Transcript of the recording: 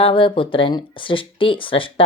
പുത്രൻ, സൃഷ്ടി സ്രഷ്ടാവ്.